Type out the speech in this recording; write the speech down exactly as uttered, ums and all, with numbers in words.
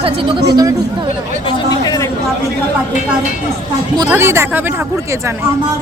তোকে ভেতরে ঢুকতে হবে না। কোথা দিয়ে দেখাবে ঠাকুর কে জানে।